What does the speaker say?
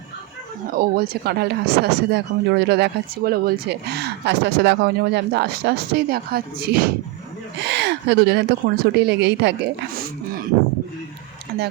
ও বলছে কাঁঠালটা আস্তে আস্তে দেখো, আমি জোরে জোরে দেখাচ্ছি বলে বলছে আস্তে আস্তে দেখো। আমি বলছি আমি তো আস্তে আস্তেই দেখাচ্ছি। দুজনের তো খুনসুটি লেগেই থাকে।